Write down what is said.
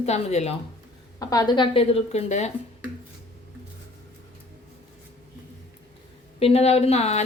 എടുത്താൽ മതിയല്ലോ. അപ്പോൾ അത് കട്ട് ചെയ്തെടുക്കുന്നുണ്ട്. പിന്നെ അതാ ഒരു 4